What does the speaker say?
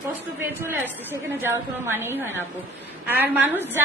কষ্ট পেয়ে চলে আসছি, সেখানে যাওয়ার কোনো মানেই হয় না আপু। আর মানুষ।